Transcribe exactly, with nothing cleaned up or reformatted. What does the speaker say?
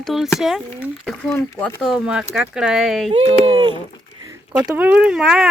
তুলছে। দেখুন কত মা কাঁকড়া, এই তো কত বড় বড় মাছ।